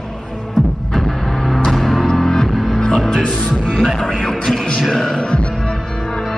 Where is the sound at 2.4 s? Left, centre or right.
Centre.